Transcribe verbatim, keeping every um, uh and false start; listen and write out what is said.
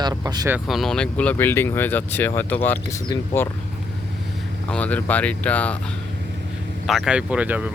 চারপাশে এখন অনেকগুলো বিল্ডিং হয়ে যাচ্ছে, হয়তো বা আর কিছুদিন পর আমাদের বাড়িটা টাকায় পড়ে যাবে।